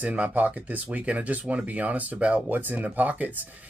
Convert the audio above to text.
In my pocket this week, and I just want to be honest about what's in the pockets.